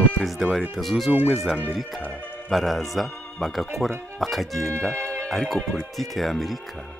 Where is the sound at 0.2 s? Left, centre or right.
Centre.